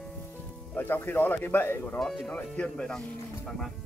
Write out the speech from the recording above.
Ở trong khi đó là cái bệ của nó thì nó lại thiên về đằng này.